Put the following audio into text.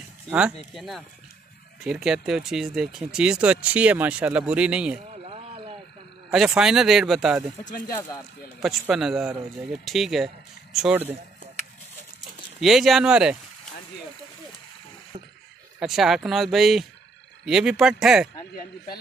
हाँ। देखिए ना। फिर कहते हो चीज़ देखें, चीज़ तो अच्छी है माशाल्लाह, बुरी नहीं है। अच्छा, फाइनल रेट बता दें। 55,000 रुपये। 55,000 हो जाएगा, ठीक है, छोड़ दें। ये जानवर है? हाँ जी। अच्छा हकनवाज भाई, ये भी पट है? हाँ जी, हाँ जी।